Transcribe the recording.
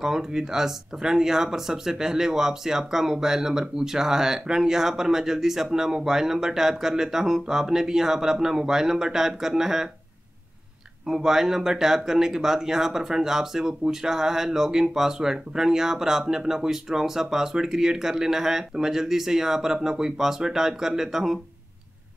Account with us. तो friend यहाँ पर सबसे पहले वो आपसे आपका मोबाइल नंबर पूछ रहा है। फ्रेंड यहाँ पर मैं जल्दी से अपना mobile number type कर लेता हूँ। तो आपने भी यहाँ पर अपना mobile number type करना है। Mobile number type करने के बाद यहाँ पर फ्रेंड्स आपसे वो पूछ रहा है लॉगिन पासवर्ड। तो फ्रेंड यहाँ पर आपने अपना कोई स्ट्रॉन्ग सा पासवर्ड क्रिएट कर लेना है। तो मैं जल्दी से यहाँ पर अपना कोई पासवर्ड टाइप कर लेता हूँ।